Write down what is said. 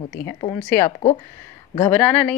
होती हैं, तो उनसे आपको घबराना नहीं।